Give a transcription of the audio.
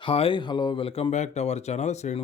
Hi, hello, welcome back to our channel. Srinivas.